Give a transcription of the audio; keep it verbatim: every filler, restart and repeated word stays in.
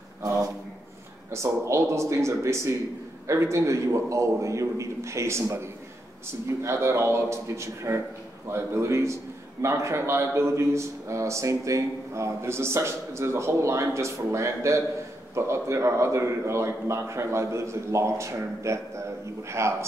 Um, and so all of those things are basically everything that you will owe that you would need to pay somebody. So you add that all up to get your current liabilities. Non-current liabilities, uh, same thing. Uh, there's a section, there's a whole line just for land debt, but there are other uh, like non-current liabilities, like long-term debt that you would have.